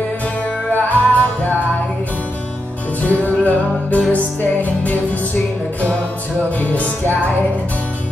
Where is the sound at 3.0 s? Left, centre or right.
Left.